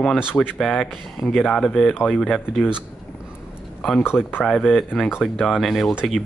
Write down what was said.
Want to switch back and get out of it, all you would have to do is unclick private and then click done, and it will take you